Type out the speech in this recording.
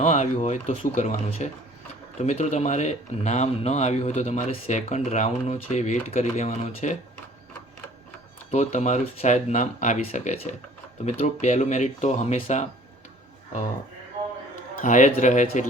આવ્યું હોય તો શું કરવાનું છે? તો મિત્રો, તમારે નામ ન આવ્યું હોય તો તમારે સેકન્ડ રાઉન્ડનો છે વેઇટ કરી લેવાનો છે, તો તમારું શાયદ નામ આવી શકે છે. તો મિત્રો, પહેલું મેરિટ તો હંમેશા હાઈ જ રહે છે.